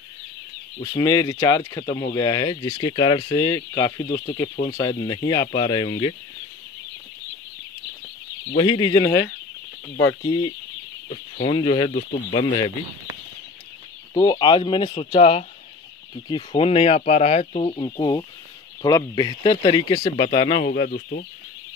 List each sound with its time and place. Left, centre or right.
0.8 s speech: centre
8.5 s speech: centre
10.2 s speech: centre
14.1 s speech: centre
20.6 s speech: left